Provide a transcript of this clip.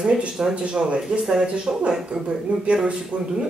Возьмете, что она тяжелая. Если она тяжелая, как бы, ну, первую секунду, ну,